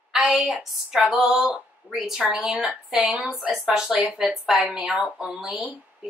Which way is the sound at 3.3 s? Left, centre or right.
Centre.